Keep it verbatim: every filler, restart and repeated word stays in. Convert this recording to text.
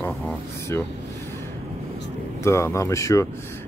Ага, все. Да, нам еще.